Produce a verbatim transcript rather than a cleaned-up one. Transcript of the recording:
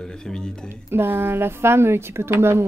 La féminité? Ben, la femme qui peut tomber amoureuse.